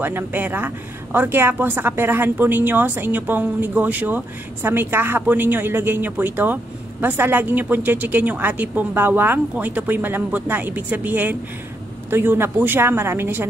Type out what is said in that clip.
Ng pera. Or kaya po sa kaperahan po ninyo, sa inyo pong negosyo, sa may kaha po ninyo, ilagay nyo po ito. Basta lagi nyo pong checkin yung ating pong bawang. Kung ito po'y malambot na, ibig sabihin, tuyo na po siya, marami na siya.